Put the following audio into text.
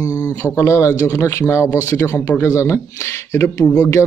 সকলোৱে ৰাজ্যখনৰ সীমা অৱস্থিতি সম্পৰ্কে জানে। এইটো পূৰ্বজ্ঞান।